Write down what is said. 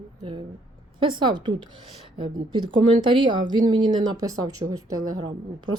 Писав тут під коментарі, а він мені не написав чогось в Телеграм.